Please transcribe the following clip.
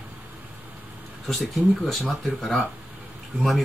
そして筋肉が締まってるから、旨味。